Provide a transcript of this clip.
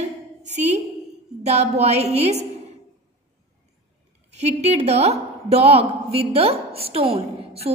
See, the boy is hitted the dog with the stone. So